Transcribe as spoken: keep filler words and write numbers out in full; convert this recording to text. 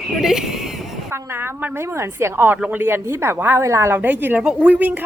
ดูดิ ฟังนะมันไม่เหมือนเสียงออดโรงเรียนที่แบบว่าเวลาเราได้ยินแล้วว่าอุ้ยวิ่ง